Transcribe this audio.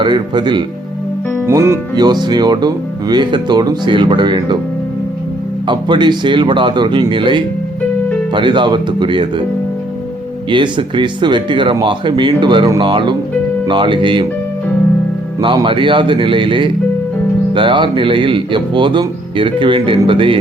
வரவேற்பதில் முன் யோசனையோடும் விவேகத்தோடும் செயல்பட வேண்டும். அப்படி செயல்படாதவர்களின் நிலை பரிதாபத்துக்குரியது. இயேசு கிறிஸ்து வெற்றிகரமாக மீண்டு வரும் நாளும் நாளிகையும் நாம் அறியாத நிலையிலே தயார் நிலையில் எப்போதும் இருக்க வேண்டும் என்பதே.